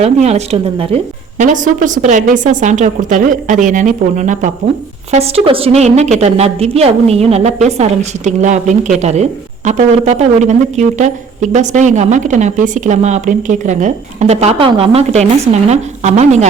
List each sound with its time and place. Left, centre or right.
0.0 s a woman's voice: right